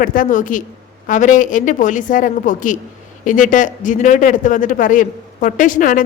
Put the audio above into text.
പെടുത്താൻ നോക്കി. അവരെ എന്റെ പോലീസുകാരങ്ങ് പൊക്കി. എന്നിട്ട് ജിതിനോയുടെ അടുത്ത് വന്നിട്ട് പറയും, കൊട്ടേഷനാണ്.